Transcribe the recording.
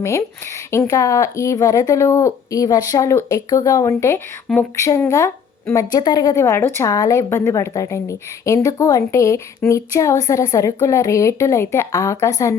ఇంకా ఈ వరదలు, ఈ వర్షాలు ఎక్కువగా ఉంటే ముఖ్యంగా మధ్యతరగతి వాడు చాలా ఇబ్బంది పడతాడండి. ఎందుకు అంటే నిత్యావసర సరుకుల రేటులు అయితే ఆకాశాన్ని.